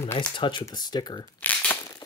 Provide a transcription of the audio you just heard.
Nice touch with the sticker.